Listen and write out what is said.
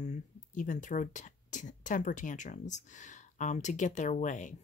even throw temper tantrums to get their way.